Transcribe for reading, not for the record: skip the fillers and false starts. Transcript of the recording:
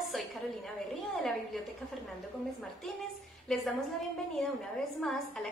Soy Carolina Berrío de la Biblioteca Fernando Gómez Martínez. Les damos la bienvenida una vez más a la